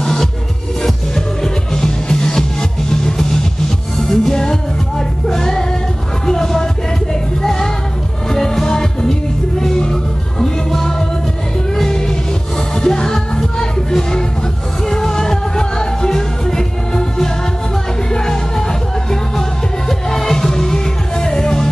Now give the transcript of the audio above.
Just like a friend, your voice can take me there. Just like the muse to me, you are a mystery. Just like a dream, you are not what you seem. Just like a trend, no touch your voice can take me there.